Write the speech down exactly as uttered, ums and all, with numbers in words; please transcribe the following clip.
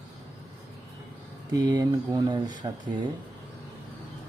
তিন গুণের সাথে।